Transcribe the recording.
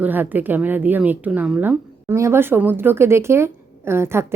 হাতে ক্যামেরা দিয়ে আমি একটু নামলাম। আমি আবার সমুদ্রকে দেখে থাকতে।